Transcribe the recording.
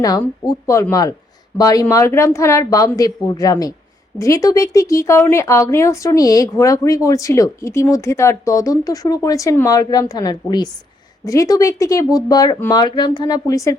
নাম উৎপল মাল, বাড়ি মারগ্রাম থানার বামদেবপুর গ্রামে। ধৃত ব্যক্তি কী কারণে আগ্নেয়াস্ত্র নিয়ে ঘোরাঘুরি করছিল, ইতিমধ্যে তার তদন্ত শুরু করেছেন মারগ্রাম থানার পুলিশ। ধৃত ব্যক্তিকে বুধবার মারগ্রাম থানা পুলিশের।